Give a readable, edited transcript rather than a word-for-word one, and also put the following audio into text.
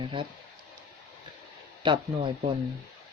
นะครับ จับหน่วยบน